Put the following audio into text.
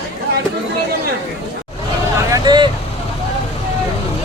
జరగండి.